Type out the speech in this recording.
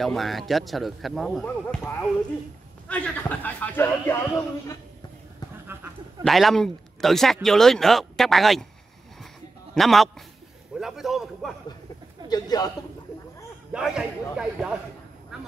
Đâu mà chết sao được khách món mà. Đại Lâm tự sát vô lưới nữa các bạn ơi. 5-1. 15 mới thôi mà không quá. Giận. Giỏi cây.